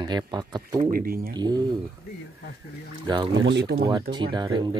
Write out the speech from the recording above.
Hepa ketu. Didinya. Ieu. Gawir Lamun itu mah sekuat henteu, Wan. Cidareng.